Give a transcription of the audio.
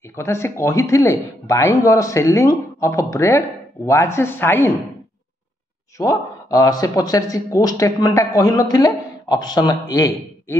ଏକଥା ସେ କହିଥିଲେ, buying or selling of bread was a sign. So ସେ ପଚାରିଛି କେଉଁ ଷ୍ଟେଟମେଣ୍ଟଟା କହିନଥିଲେ? Option A.